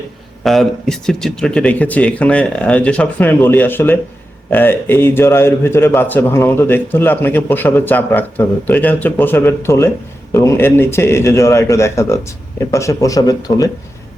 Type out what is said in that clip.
স্থির চিত্রটি রেখেছি এখানে, যে সবসময় বলি আসলে এই জরায়ুর ভিতরে বাচ্চা ভালো মতো দেখতে হলে আপনাকে প্রসাবের চাপ রাখতে হবে। তো এটা হচ্ছে প্রসাবের থলে এবং এর নিচে এই যে জরায়ুটা দেখা যাচ্ছে, এর পাশে প্রসাবের থলে।